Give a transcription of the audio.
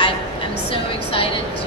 I'm so excited.